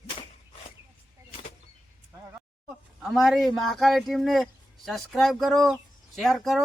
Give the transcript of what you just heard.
અમારી મહાકાળી ટીમને સબસ્ક્રાઇબ કરો, શેર કરો.